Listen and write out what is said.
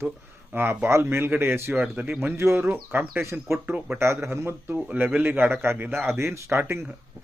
ಆ ಬಾಲ್ ಮೇಲ್ಗಡೆ ಎಸೆಯೋ ಆಟದಲ್ಲಿ ಮಂಜು ಅವರು ಕಾಂಪಿಟೇಷನ್ ಕೊಟ್ಟರು. ಬಟ್ ಆದರೆ ಹನುಮಂತು ಲೆವೆಲ್ಲಿಗೆ ಆಡೋಕ್ಕಾಗಲಿಲ್ಲ. ಅದೇನು ಸ್ಟಾರ್ಟಿಂಗ್.